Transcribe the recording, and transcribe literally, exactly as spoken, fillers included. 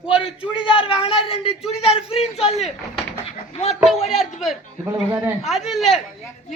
ஒரு சுடிதார் வாங்கினா ரெண்டு சுடிதார் ஃப்ரீன்னு சொல்லு. மொத்தம் ஓடியாடுது பாரு. இவ்வளவுதானே? அது இல்ல.